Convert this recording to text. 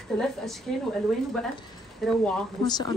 اختلاف أشكاله والوانه بقى روعه. ما شاء الله.